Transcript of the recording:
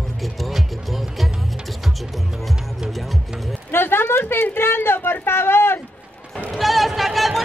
Nos vamos centrando, por favor. Todos sacad.